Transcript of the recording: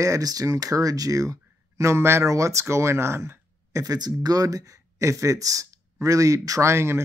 I just encourage you, no matter what's going on, if it's good, if it's really trying, and